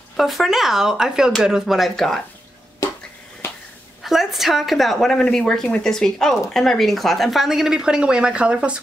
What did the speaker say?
But for now, I feel good with what I've got. Let's talk about what I'm going to be working with this week. Oh, and my reading cloth. I'm finally going to be putting away my colorful